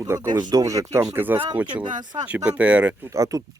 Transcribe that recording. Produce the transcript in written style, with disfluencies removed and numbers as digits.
Коли в Довжик танки заскочили, да, чи БТРи. А тут.